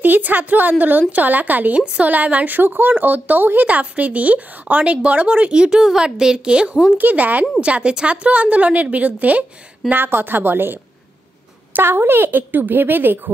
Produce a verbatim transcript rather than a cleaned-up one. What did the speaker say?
ছাত্র আন্দোলন চলাকালীন সোলায়মান সুখন ও তৌহিদ আফ্রিদি অনেক বড় বড় ইউটিউবারদেরকে হুমকি দেন যাতে ছাত্র আন্দোলনের বিরুদ্ধে না কথা বলে। তাহলে একটু ভেবে দেখুন।